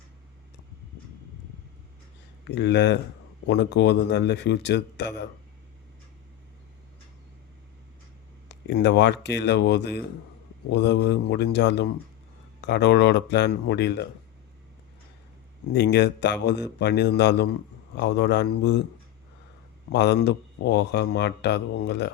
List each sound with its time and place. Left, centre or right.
2.6 s speech: left
8.4 s speech: left
15.7 s speech: left
19.9 s speech: left